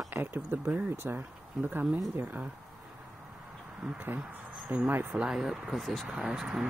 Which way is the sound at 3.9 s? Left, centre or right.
Right.